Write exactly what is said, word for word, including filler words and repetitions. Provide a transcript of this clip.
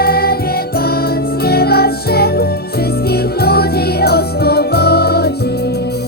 Pan z nieba zszedł, wszystkich ludzi oswobodzi.